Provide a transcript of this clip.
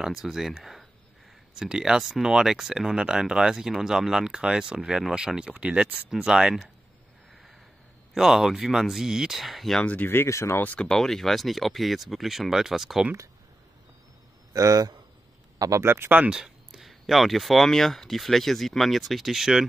Anzusehen. Sind die ersten Nordex N131 in unserem Landkreis und werden wahrscheinlich auch die letzten sein. Ja, und wie man sieht, hier haben sie die Wege schon ausgebaut. Ich weiß nicht, ob hier jetzt wirklich schon bald was kommt. Aber bleibt spannend. Ja, und hier vor mir, die Fläche sieht man jetzt richtig schön.